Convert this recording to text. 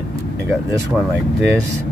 I got this one like this.